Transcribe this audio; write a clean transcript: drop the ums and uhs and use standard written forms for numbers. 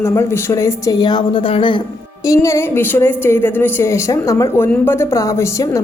നമ്മൾ വിഷ്വലൈസ് ചെയ്യാവുന്നതാണ്. ഇങ്ങനെ വിഷ്വലൈസ് ചെയ്തതിനു ശേഷം നമ്മൾ 9 പ്രാവശ്യം.